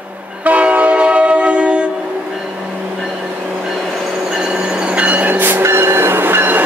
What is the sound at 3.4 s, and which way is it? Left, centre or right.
Train, right.